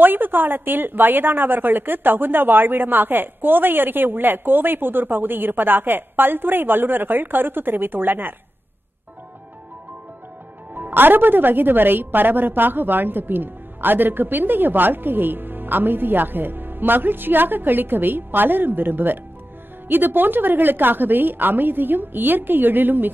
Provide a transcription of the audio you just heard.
ஓய்வு காலத்தில் வயதானவர்களுக்கு தகுந்த வாழ்விடமாக கோவை அருகே உள்ள கோவை புதூர் பகுதி இருப்பதாக பல்துறை வல்லுநர்கள் கருத்து தெரிவித்துள்ளனர். 60 வயது வரை பரபரப்பாக வாழ்ந்த பின் அதற்கு பிந்தைய வாழ்க்கையை அமைதியாக மகிழ்ச்சியாக கழிக்கவே பலரும் விரும்புவர். இது போன்றவர்களுக்காகவே அமைதியும் இயற்கை எழிலும்.